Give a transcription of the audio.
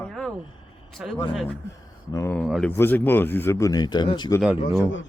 Jo, cały wōzek. No, ale wōzek mŏsz już zrobiōny, tak jak my ci gŏdali, no.